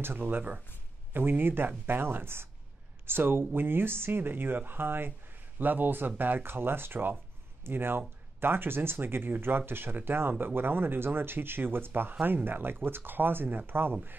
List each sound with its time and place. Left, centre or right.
1.1 s speech: right